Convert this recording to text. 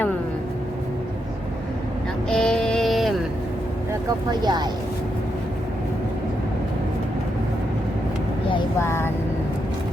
ม น้องเอม แล้วก็พ่อใหญ่ ใหญ่วาน